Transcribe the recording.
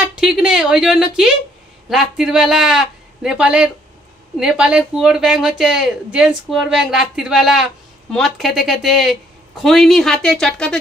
ঠিক নেই। ওই জন্য কি রাত্রিবেলা নেপালের কুয়োর ব্যাঙ হচ্ছে জেন্টস কুয়োর ব্যাঙ, রাত্রিবেলা মদ খেতে খেতে খৈনি হাতে চটকাতে।